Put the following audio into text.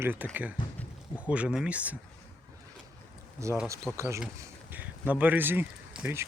Таке ухожене місце. Зараз покажу. На березі річки.